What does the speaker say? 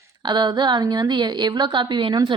அதாவது அவங்க வந்து எவ்வளோ காப்பி வேணும்னு.